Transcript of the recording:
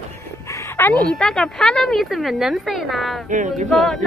아니, 이따가 사람 있으면 냄새나. 네, 이거.